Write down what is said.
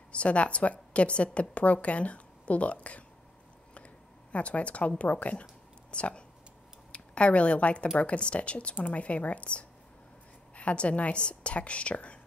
So that's what gives it the broken look. That's why it's called broken. So I really like the broken stitch. It's one of my favorites. Adds a nice texture.